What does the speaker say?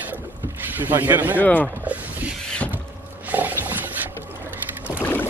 See if I can get him in. Go.